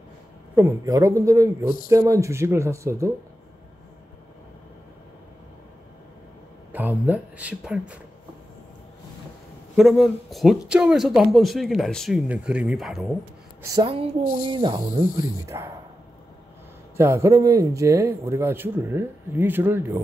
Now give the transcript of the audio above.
그러면 여러분들은 요때만 주식을 샀어도 다음날 18%. 그러면 고점에서도 한번 수익이 날 수 있는 그림이 바로 쌍봉이 나오는 그림이다. 자, 그러면 이제 우리가 이 줄을.